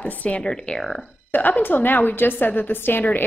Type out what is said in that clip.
The standard error. So up until now, we've just said that the standard